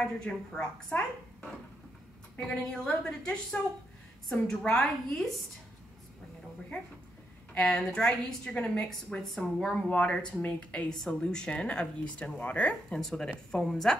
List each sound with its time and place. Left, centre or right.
0.0 s speech: centre
2.3 s a woman's voice: left
2.7 s speech: centre
7.5 s speech: centre
8.8 s speech: centre
9.8 s speech: centre
10.9 s speech: centre; by 12.7 s left
12.9 s speech: centre